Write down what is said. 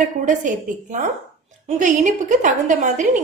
கூட சேர்த்திக்கலாம். உங்க இனிப்புக்கு தகுந்த மாதிரி.